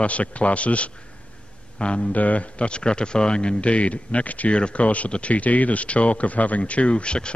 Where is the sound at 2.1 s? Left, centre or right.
Left.